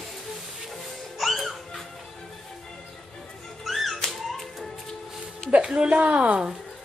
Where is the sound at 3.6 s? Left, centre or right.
Centre.